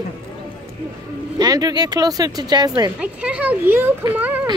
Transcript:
Andrew, get closer to Jaslyn. I can't help you. Come on.